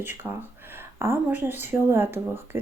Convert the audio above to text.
А можна з фіолетових.